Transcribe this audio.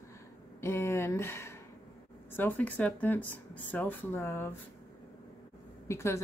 And self-acceptance, self-love, because